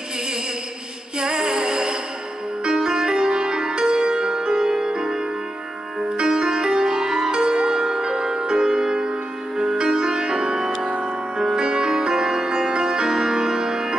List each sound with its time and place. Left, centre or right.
1.2 s music: right
6.2 s music: right